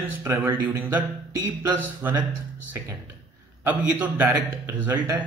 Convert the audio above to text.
Travel during the t plus 1th second. अब ये तो डायरेक्ट रिजल्ट है।